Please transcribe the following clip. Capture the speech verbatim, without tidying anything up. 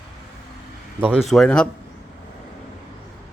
ดอกสวยๆนะครับ